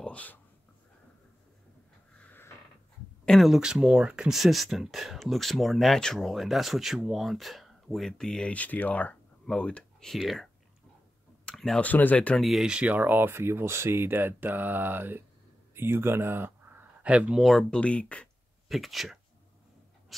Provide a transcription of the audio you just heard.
And it looks more consistent, looks more natural, and that's what you want with the HDR mode here. Now, as soon as I turn the HDR off, you will see that you're gonna have more bleak picture.